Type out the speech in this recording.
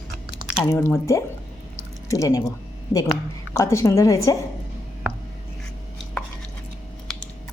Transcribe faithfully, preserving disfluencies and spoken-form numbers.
আমি ওর মধ্যে তুলে নেব। দেখুন কত সুন্দর হয়েছে।